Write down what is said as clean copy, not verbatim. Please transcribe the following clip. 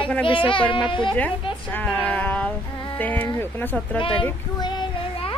ᱠᱟᱱᱟ ᱵᱤᱥᱥᱚᱠᱚᱨᱢᱟ ᱯᱩᱡᱟ᱾ ᱟᱨ ᱛᱮᱦᱮᱧ ᱦᱩᱭᱩᱜ ᱠᱟᱱᱟ 17 ᱛᱟᱹᱨᱤᱠᱷ᱾